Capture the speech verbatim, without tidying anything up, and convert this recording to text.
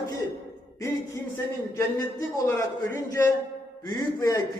Ki bir kimsenin cennetlik olarak ölünce büyük veya küçük.